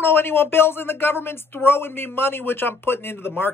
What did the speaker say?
Owe any more bills, and the government's throwing me money, which I'm putting into the market.